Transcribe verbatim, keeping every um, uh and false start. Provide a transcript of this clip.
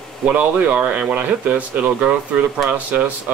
what all they are, and when I hit this, it'll go through the process.